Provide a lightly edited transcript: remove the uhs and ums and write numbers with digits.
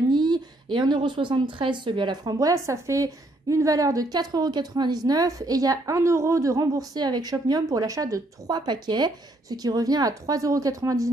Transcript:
vanille et 1,73 € celui à la framboise. Ça fait une valeur de 4,99 € et il y a 1 € de remboursé avec Shopmium pour l'achat de 3 paquets, ce qui revient à 3,99 €